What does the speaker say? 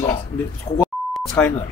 で、ここは使えんのやろ。